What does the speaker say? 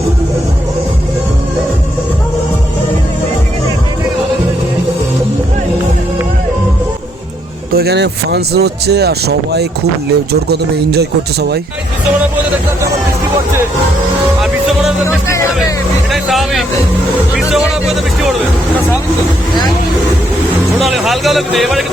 তো এখানে ফাংশন হচ্ছে আর সবাই খুব জোর কদমে এনজয় করছে সবাই। বিশ্বকর্মা পুজোতে দেখতে পাচ্ছ এখন বৃষ্টি পড়ছে, আর বিশ্বকর্মা পুজোতে বৃষ্টি পড়বে, এটাই স্বাভাবিক। বিশ্বকর্মা পুজোতে বৃষ্টি পড়বে, এটা স্বাভাবিক তো। ছোট হলে হালকা হলে কিন্তু এবারে।